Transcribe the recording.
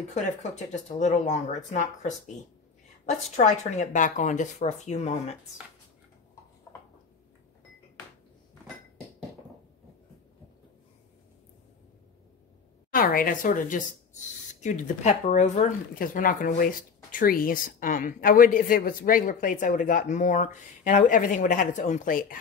We could have cooked it just a little longer. It's not crispy. Let's try turning it back on just for a few moments. All right, I sort of just scooted the pepper over because we're not going to waste trees. I would, if it was regular plates, I would have gotten more, and everything would have had its own plate.